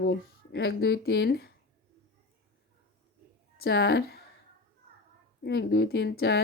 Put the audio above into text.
1 2 3 4, 1 2 3 4।